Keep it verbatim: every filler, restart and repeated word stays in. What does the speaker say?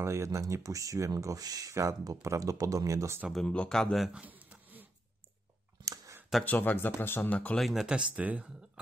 Ale jednak nie puściłem go w świat, bo prawdopodobnie dostałbym blokadę. Tak czy owak zapraszam na kolejne testy.